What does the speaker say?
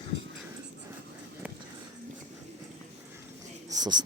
Сосна.